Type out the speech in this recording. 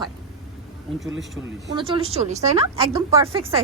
হয়? 39-40। 39-40, তাই না? একদম পারফেক্ট সাইজ।